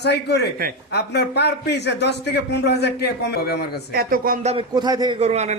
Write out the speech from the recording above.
যাচাই করে আপনার পার পিসে 10 থেকে 15 হাজার টাকা কমে হবে আমার কাছে। এত কম দামে কোথায় থেকে গরু আনেন?